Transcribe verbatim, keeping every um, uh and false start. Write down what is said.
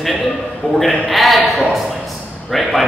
Tendon, but we're gonna add cross links, right? By